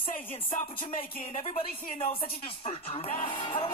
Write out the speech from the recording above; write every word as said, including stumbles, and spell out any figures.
Saying, stop what you're making. Everybody here knows that you just faking. Nah, I don't.